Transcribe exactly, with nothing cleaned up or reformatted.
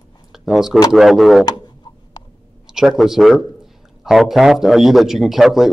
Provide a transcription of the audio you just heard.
Now let's go through our little checklist here. How confident are you that you can calculate